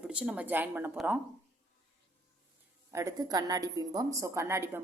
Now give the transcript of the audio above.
பிடிச்சி நம்ம ஜாயின் பண்ண போகிறோம். அடுத்து கண்ணாடி பிம்பம். ஸோ கண்ணாடி.